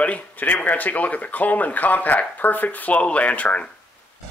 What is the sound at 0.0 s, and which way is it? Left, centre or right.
Speech, left.